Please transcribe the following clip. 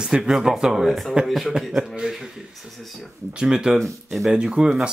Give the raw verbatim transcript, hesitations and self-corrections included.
C'était plus important, ouais. Ça m'avait choqué, ça m'avait choqué, ça c'est sûr. Tu m'étonnes. Et ben du coup, merci.